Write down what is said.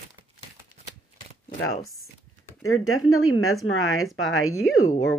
What else? They're definitely mesmerized by you or